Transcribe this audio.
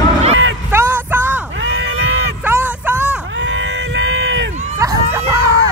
สู้สู้ สู้สู้ สู้สู้